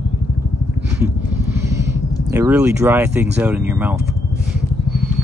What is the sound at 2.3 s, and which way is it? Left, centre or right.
Speech, centre.